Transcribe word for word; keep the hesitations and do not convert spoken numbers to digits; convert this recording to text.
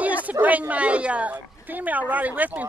I used to bring my uh, female Rottie with me.